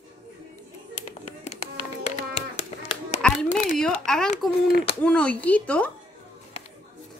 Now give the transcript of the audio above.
Al medio hagan como un hoyito.